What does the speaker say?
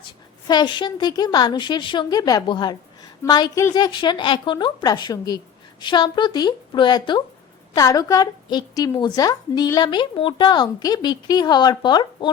Fashion থেকে মানুষের সঙ্গে ব্যবহার, মাইকেল জ্যাকসন এখনও প্রাসঙ্গিক। সম্প্রতি প্রয়াত তারকার একটি মোজা নিলামে মোটা অঙ্কে বিক্রি হওয়ার পর।